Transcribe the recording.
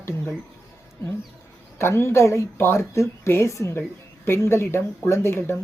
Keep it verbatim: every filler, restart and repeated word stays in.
காட்டுங்கள். கண்களை பார்த்து பேசுங்கள். பெண்களிடம், குழந்தைகளிடம்.